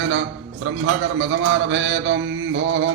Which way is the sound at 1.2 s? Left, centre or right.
Right.